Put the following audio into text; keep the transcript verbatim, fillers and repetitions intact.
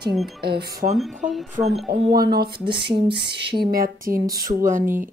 A phone call from one of the Sims she met in Sulani.